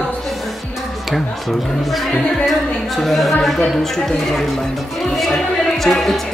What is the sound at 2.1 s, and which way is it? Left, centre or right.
Music, left.